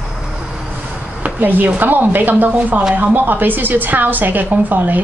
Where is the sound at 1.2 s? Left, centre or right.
Right.